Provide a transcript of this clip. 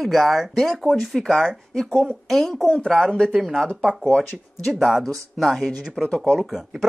Ligar, decodificar e como encontrar um determinado pacote de dados na rede de protocolo CAN. E para